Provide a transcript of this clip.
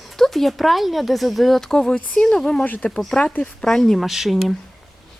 Тут є пральня, де за додаткову ціну ви можете попрати в пральній машині.